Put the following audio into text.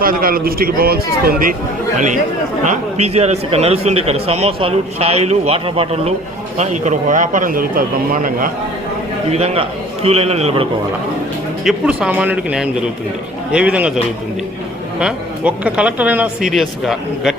అధికారుల దృష్టికి పోవాల్సి వస్తుంది అని. పీజీఆర్ఎస్ ఇక్కడ నడుస్తుంది. ఇక్కడ సమోసాలు, ఛాయలు, వాటర్ బాటిళ్ళు, ఇక్కడ ఒక వ్యాపారం జరుగుతుంది బ్రహ్మాండంగా. ఈ విధంగా క్యూ లైన్లో నిలబడుకోవాలా? ఎప్పుడు సామాన్యుడికి న్యాయం జరుగుతుంది? ఏ విధంగా జరుగుతుంది? ఒక్క కలెక్టర్ అయినా సీరియస్గా గట్టి.